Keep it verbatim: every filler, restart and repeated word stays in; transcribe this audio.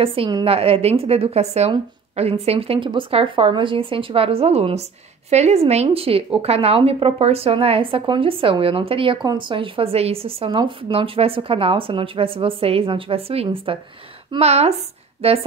Assim, na, é, dentro da educação, a gente sempre tem que buscar formas de incentivar os alunos. Felizmente, o canal me proporciona essa condição. Eu não teria condições de fazer isso se eu não, não tivesse o canal, se eu não tivesse vocês, não tivesse o Insta. Mas, dessa